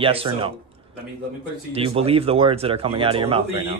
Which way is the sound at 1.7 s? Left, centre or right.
Centre.